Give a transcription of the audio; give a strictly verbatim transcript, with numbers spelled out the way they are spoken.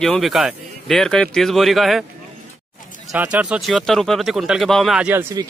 गेहूँ बिका है। ढेर करीब तीस बोरी का है। छाछठ सौ छिहत्तर रुपये प्रति क्विंटल के भाव में आज ही अलसी बिकी।